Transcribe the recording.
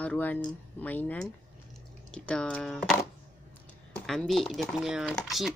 Pembaharuan mainan. Kita ambil dia punya chip.